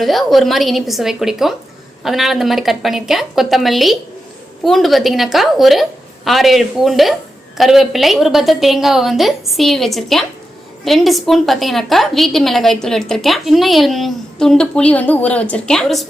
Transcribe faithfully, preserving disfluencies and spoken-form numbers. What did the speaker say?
ஒரு மாதிரி இனிப்பு சுவை குடிக்கும், அதனால் அந்த மாதிரி கட் பண்ணியிருக்கேன். கொத்தமல்லி, பூண்டு பார்த்தீங்கன்னாக்கா ஒரு ஆறு ஏழு பூண்டு, கருவேப்பிலை, ஒரு பத்த தேங்காவை வந்து சீவி வச்சுருக்கேன். ரெண்டு ஸ்பூன் பார்த்தீங்கன்னாக்கா வீட்டு மிளகாய் தூள் எடுத்திருக்கேன். சின்ன துண்டு புளி வந்து ஊற வச்சுருக்கேன். ஒரு.